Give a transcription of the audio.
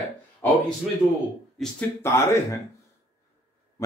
और इसमें जो स्थित तारे हैं,